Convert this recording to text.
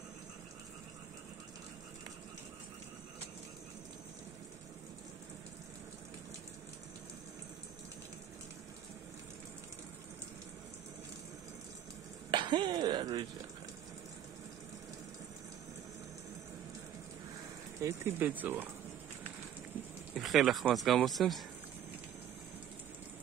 არ ვიცი ახლა. ერთი ბეწოა. იმხელა ხმას გამოსცემს.